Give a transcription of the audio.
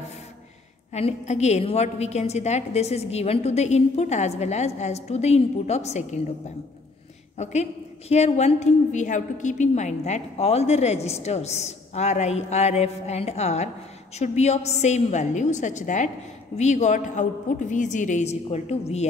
And again what we can see that this is given to the input as well as to the input of second op-amp. Okay, here one thing we have to keep in mind that all the registers Ri, Rf and R should be of same value such that we got output V0 is equal to Vi.